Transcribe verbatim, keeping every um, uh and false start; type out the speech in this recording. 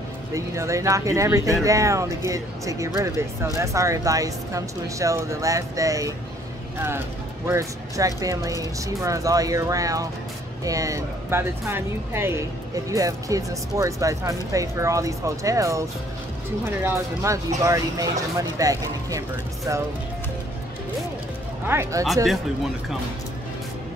But you know, they're knocking everything down to get to get rid of it. So that's our advice. Come to a show the last day. Um, we're a track family. She runs all year round. And by the time you pay, if you have kids in sports, by the time you pay for all these hotels, two hundred dollars a month, you've already made your money back in the camper. So, yeah. All right. Until I definitely want to come.